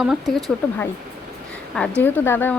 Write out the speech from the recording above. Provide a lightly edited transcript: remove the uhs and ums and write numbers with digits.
আমার থেকে ছোট ভাই। আর যেহেতু দাদা।